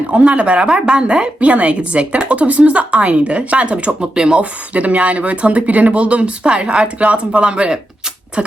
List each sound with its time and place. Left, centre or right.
0.1 s a woman's voice: right
4.4 s a woman's voice: right